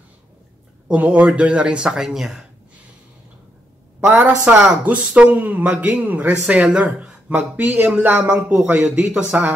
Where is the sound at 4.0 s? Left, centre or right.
Right.